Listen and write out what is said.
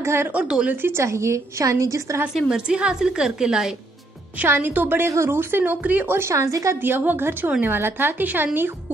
घर और दौलत ही चाहिए, शानी जिस तरह से मर्जी हासिल करके लाए। शानी तो बड़े गरूर से नौकरी और शानजे का दिया हुआ घर छोड़ने वाला था कि शानी।